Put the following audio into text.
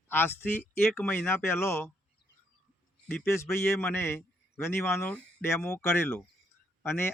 આજથી એક મહિના પહેલો દીપેશભાઈએ મને વેનીવાનો ડેમો કરેલો અને.